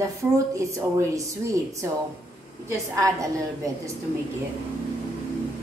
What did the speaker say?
The fruit is already sweet, so you just add a little bit just to make it.